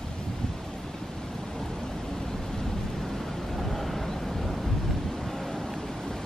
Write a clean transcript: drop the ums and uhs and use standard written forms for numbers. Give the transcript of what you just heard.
(no speech)